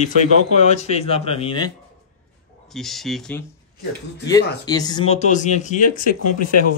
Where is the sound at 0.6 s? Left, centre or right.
Left.